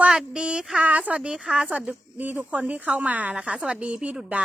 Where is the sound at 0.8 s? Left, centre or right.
Right.